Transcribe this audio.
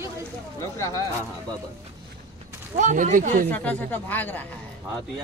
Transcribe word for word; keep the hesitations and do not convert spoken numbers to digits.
हाँ हाँ बाबा। ये देखिए सटा सटा भाग रहा है। हाँ तो।